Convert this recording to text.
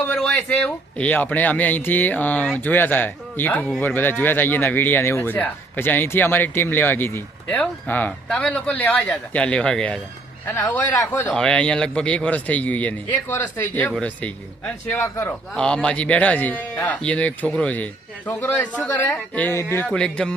ખબર હોય છે એવું? એ આપણે અમે અહીંથી જોયા હતા, યુટ્યુબ ઉપર બધા જોયા હતા એના વિડીયા ને એવું બધું. પછી અહીંથી અમારી ટીમ લેવા ગઈ હતી. એવું? હા. તમે લોકો લેવા જતા? ત્યાં લેવા ગયા હતા. અને હવે રાખો છો? હવે અહીંયા લગભગ એક વર્ષ થઈ ગયું એને. એક વર્ષ થઈ ગયું? એક વર્ષ થઈ ગયું. અને સેવા કરો. આ માજી બેઠા છે. એનો એક છોકરો છે. છોકરો એ શું કરે? એ બિલકુલ એકદમ.